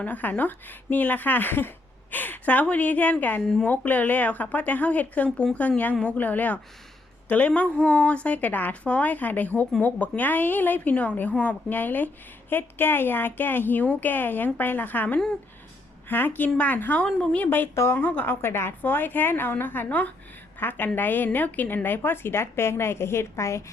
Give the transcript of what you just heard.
เนาะค่ะเนาะนี่ล่ะค่ะ สาวผู้ดีแทนกันหมกแล้วๆค่ะเพราะแต่เฮาเฮ็ดเครื่องปรุงเครื่องหยังหมกแล้วๆก็เลยมาห่อใส่กระดาษฟอยล์ค่ะได้หกหมกบักใหญ่เลยพี่น้องได้ห่อบักใหญ่เลยเฮ็ดแก้ยาแก้หิวแก้หยังไปล่ะค่ะ มัน หากินบ้านเฮามันบ่มีใบตองเฮาก็เอากระดาษฟอยล์แทนเอาเนาะค่ะเนาะผักอันใดแนวกินอันใดพอสิดัดแปลงได้ก็เฮ็ดไป